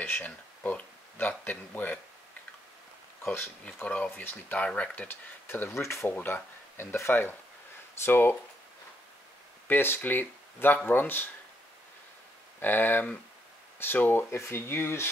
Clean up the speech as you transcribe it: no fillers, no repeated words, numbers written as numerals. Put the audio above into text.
But that didn't work because you've got to obviously direct it to the root folder in the file. So basically that runs. So if you use